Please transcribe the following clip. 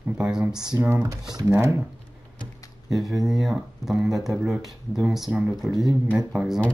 Donc, par exemple cylindre final, et venir dans mon data block de mon cylindre low poly mettre par exemple.